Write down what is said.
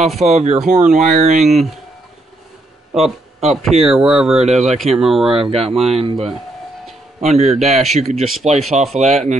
Off of your horn wiring up here, wherever it is. I can't remember where I've got mine, but under your dash you could just splice off of that and